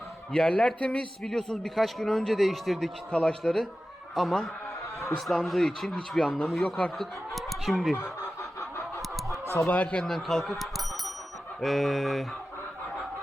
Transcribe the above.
Yerler temiz. Biliyorsunuz birkaç gün önce değiştirdik talaşları. Ama ıslandığı için hiçbir anlamı yok artık. Şimdi sabah erkenden kalkıp